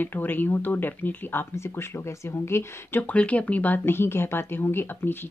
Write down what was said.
हो रही हूँ तो डेफिनेटली आप में से कुछ लोग ऐसे होंगे जो खुल के अपनी बात नहीं कह पाते होंगे, अपनी चीज़।